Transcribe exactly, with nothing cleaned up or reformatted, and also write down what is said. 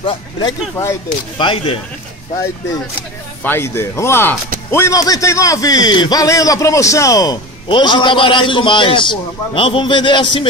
Black Friday. Friday. Friday. Friday. Vamos lá. um e noventa e nove, valendo a promoção. Hoje tá barato demais. É, porra, Não, vamos vender assim mesmo.